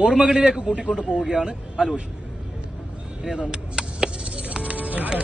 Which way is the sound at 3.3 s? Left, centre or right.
Right.